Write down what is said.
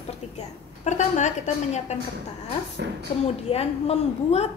Sepertiga. Pertama, kita menyiapkan kertas, kemudian membuat